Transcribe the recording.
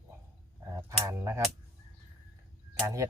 ผ่านนะครับ การเฮ็ด